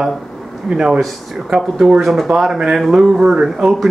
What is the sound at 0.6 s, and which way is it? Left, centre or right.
Speech, centre.